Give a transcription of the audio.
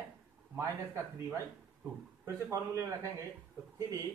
Minus का 3/2। फिर से फॉर्मूले में रखेंगे तो 3।